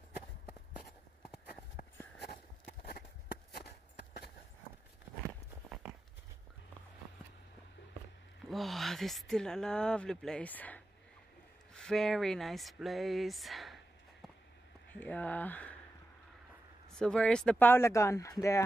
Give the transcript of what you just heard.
Oh, this is still a lovely place. Very nice place. Yeah. So where is the Paula gone? There.